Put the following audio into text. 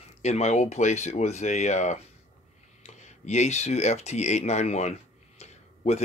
In my old place, it was a Yaesu FT891 with